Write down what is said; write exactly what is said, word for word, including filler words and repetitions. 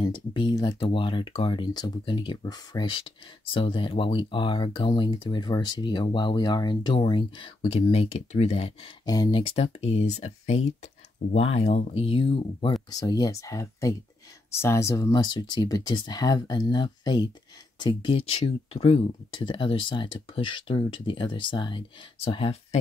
be like the watered garden. So we're gonna get refreshed so that while we are going through adversity or while we are enduring, we can make it through that. And next up is faith while you work. So yes, have faith, size of a mustard seed, but just have enough faith to get you through to the other side, to push through to the other side. So have faith.